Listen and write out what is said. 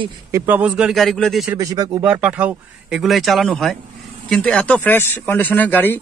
এই প্রোবক্স গাড়িগুলো দিয়ে সেটা বেশিরভাগ উবার পাঠাও এগুলোই চালানো হয়, কিন্তু এত ফ্রেশ কন্ডিশনের গাড়ি।